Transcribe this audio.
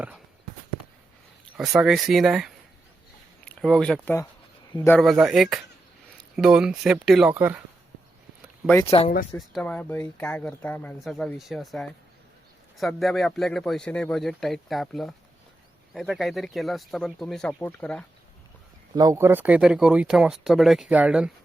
असा काही सीन आहे. हे बघू शकता, दरवाजा एक, दोन सेफ्टी लॉकर. बाई, चांगला सिस्टम आहे बाई. काय करता, माणसाचा विषय असा आहे. सध्या बाई आपल्याकडे पैसे नाही, बजेट टाईट आहे आपलं. नाही तर काहीतरी केलं असतं, पण तुम्ही सपोर्ट करा, लवकरच काहीतरी करू इथं मस्त बेडकी गार्डन.